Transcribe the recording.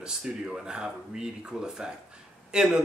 The studio and have a really cool effect in a